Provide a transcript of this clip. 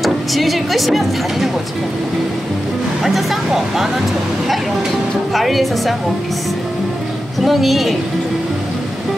질질 끄시면서 다니는 거지 뭐. 완전 싼 거, 10,000원 정도 다 이런 거. 발리에서 산 원피스. 구멍이.